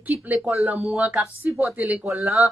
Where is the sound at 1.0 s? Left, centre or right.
Right.